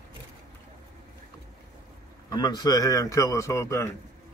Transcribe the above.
I'm going to sit here and kill this whole thing.